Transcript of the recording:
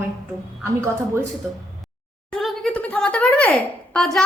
একটু, আমি কথা বলছি তো। কি তুমি থামাতে পারবে? বা যা।